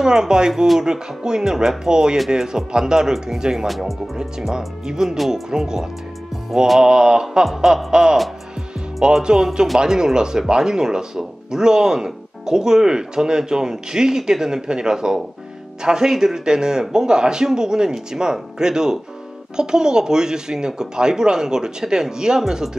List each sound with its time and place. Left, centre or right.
0.0 s speech: centre
3.6 s speech: centre
4.2 s speech: centre
6.8 s speech: centre